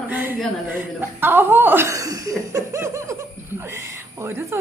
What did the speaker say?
നല്ലതെങ്കിലും. ഓഹോ, ഒരു.